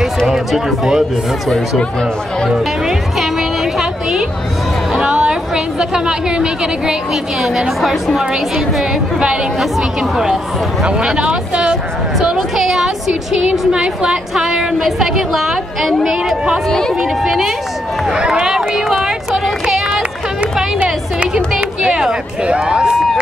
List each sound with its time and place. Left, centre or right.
0.3 s a woman's voice: centre
2.6 s a woman's voice: centre
4.9 s a sound: centre
7.4 s a woman's voice: centre
17.0 s speech: centre
21.5 s speech: centre